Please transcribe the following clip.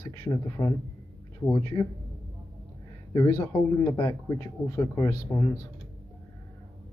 Section at the front towards you. There is a hole in the back which also corresponds.